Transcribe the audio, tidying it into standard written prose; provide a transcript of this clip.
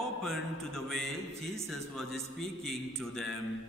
Open to the way Jesus was speaking to them.